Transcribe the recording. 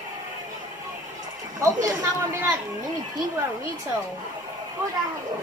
Hopefully it's not gonna be that many people at retail.